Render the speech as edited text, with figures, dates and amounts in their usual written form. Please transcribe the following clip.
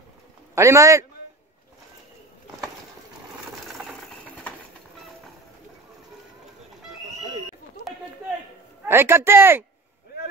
Allez Maël. Allez Quentin.